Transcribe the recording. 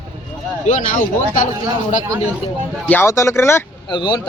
ಇವ ನಾವು ಗೋನ್ ತಾಲೂಕಿನ ನೋಡಕ್ ಬಂದೀವಿ. ಯಾವ ತಾಲೂಕ್ರಿನ? ಗೋನ್.